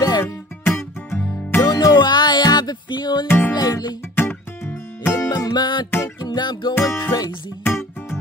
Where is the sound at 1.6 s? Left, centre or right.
Left.